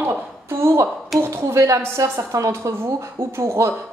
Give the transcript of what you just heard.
Pour trouver l'âme sœur, certains d'entre vous, ou pour